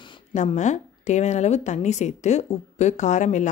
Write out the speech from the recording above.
நம்ம தேவையான அளவு தண்ணி சேர்த்து உப்பு காரம் எல்லாம்.